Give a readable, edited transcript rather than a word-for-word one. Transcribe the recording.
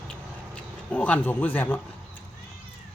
โอ้ขันสมก็แซ่บเนาะ